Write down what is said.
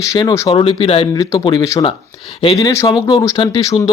সেন ও স্বরলিপি রায়ের নৃত্য পরিবেশনা। এই দিনের সমগ্র অনুষ্ঠানটি সুন্দর।